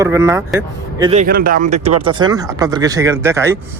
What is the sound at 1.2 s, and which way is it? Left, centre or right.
Speech, right.